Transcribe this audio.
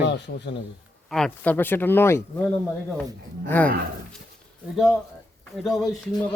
সমস্যা নেই। 8, তারপর সেটা 9। 9 নম্বর এটা ভাই। হ্যাঁ। এটা ভাই সিংহ।